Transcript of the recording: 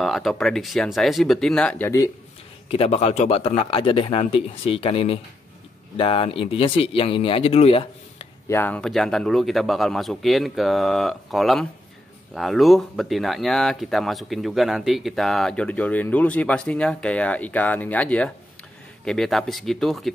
Atau prediksian saya sih betina. Jadi kita bakal coba ternak aja deh nanti si ikan ini. Dan intinya sih yang ini aja dulu ya. Yang pejantan dulu kita bakal masukin ke kolam. Lalu betinanya kita masukin juga nanti, kita jodoh-jodohin dulu sih pastinya. Kayak ikan ini aja ya, kayak betapis gitu.